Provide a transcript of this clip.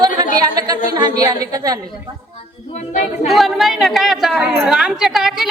दोन हंडी आलं का तीन हंडी आले का झाले? 2 महिने काय आता आमच्या टाकीला.